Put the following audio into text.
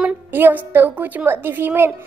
Iya, setauku cuma TV Man.